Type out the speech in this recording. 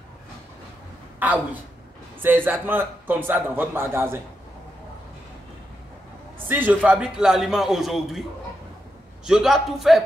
Ah oui, c'est exactement comme ça dans votre magasin. Si je fabrique l'aliment aujourd'hui, je dois tout faire.